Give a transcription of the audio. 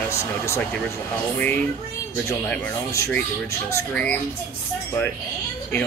You know, just like the original Halloween, original Nightmare on Elm Street, the original Scream. But, you know,